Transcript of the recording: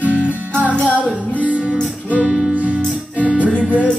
I got a new suit of clothes and a pretty red.